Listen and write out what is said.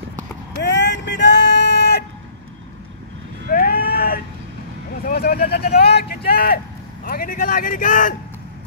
3 minute. चलो चलो चलो, खींचे, आगे निकल, आगे निकल।